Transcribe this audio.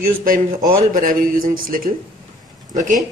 Used by all, but I will be using this little. Okay.